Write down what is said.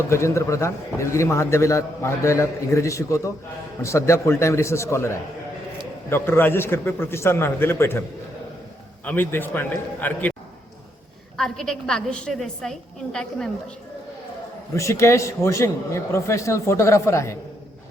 गजेंद्र प्रधान, देवगिरी महाविद्यालयात इंग्रजी शिकवतो आणि सध्या फुल time research scholar आहे. डॉक्टर राजेश खरपे, प्रतिष्ठान महाविद्यालय, Paithan. Amit Deshpande, Architect Bhagyashree Desai, INTACH member. Rishikesh Hoshing, मी प्रोफेशनल फोटोग्राफर आहे.